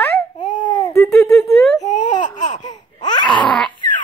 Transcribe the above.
Do, do, do, do.